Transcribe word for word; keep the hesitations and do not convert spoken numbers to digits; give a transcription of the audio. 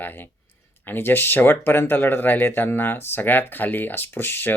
आहे. आणि जे शेवटपर्यंत लढत राहिले त्यांना सगळ्यात खाली अस्पृश्य.